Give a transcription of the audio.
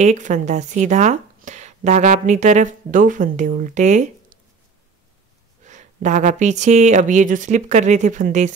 एक फंदा सीधा, धागा अपनी तरफ, दो फंदे उल्टे, धागा पीछे। अब ये जो स्लिप कर रहे थे फंदे।